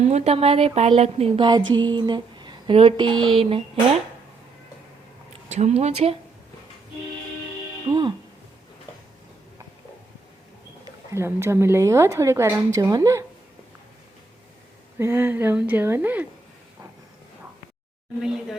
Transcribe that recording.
હું તમારે પાલકની ભાજી ને રોટી ને, હે, જમવું છે? હું હાલો, આમ જમી લઈએ હો. થોડીક વાર રમજો હો ને. હા, રમજો હો ને. જમી લીધો.